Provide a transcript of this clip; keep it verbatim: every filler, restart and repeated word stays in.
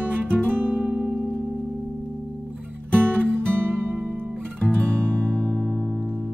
(no speech)